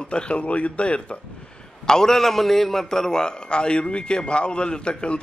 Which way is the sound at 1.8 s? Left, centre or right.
Left.